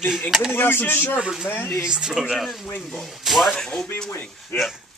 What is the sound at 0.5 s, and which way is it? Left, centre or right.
Speech, left.